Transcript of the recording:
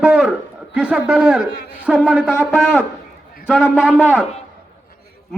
কৃষক দলের সম্মানিত আহ্বায়ক জনাব মোহাম্মদ।